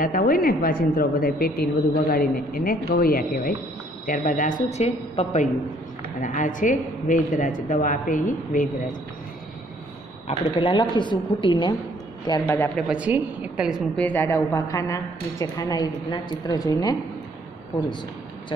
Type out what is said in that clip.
ગાતા હોય ને વાજિંત્રો બધા પેટીને બધું વગાડીને, એને ગવૈયા કહેવાય. ત્યારબાદ આ શું છે? પપૈયું. અને આ છે વૈદરાજ, દવા આપે એ વૈદરાજ. આપણે પહેલાં લખીશું ખૂટીને, ત્યારબાદ આપણે પછી 41મું પેજ આડા ઊભા ખાના, નીચે ખાના, એ રીતના ચિત્ર જોઈને પૂરીશું.